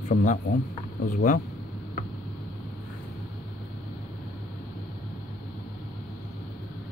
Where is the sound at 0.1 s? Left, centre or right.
Left.